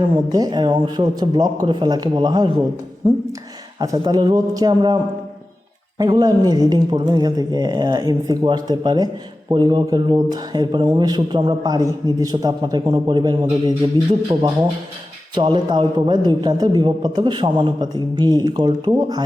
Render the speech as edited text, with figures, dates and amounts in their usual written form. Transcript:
মধ্যে অংশ হচ্ছে ব্লক করে ফেলাকে বলা হয় রোধ। আচ্ছা, তাহলে রোধকে আমরা এগুলো এমনি রিডিং পড়বেন, এখান থেকে এমসিকিউ আসতে পারে। পরিবাহকের রোধ, এরপরে ওমের সূত্র আমরা পারি, নির্দিষ্ট তাপমাত্রায় কোনো পরিবাহের মধ্যে দিয়ে যে বিদ্যুৎ প্রবাহ চলে তা ওই প্রবাহের দুই প্রান্তের বিভব পার্থক্য সমানুপাতিক, V equal to I।